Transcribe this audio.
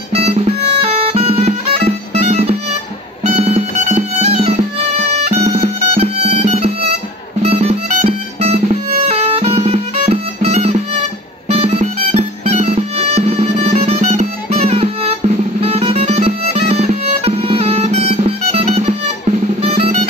(no speech)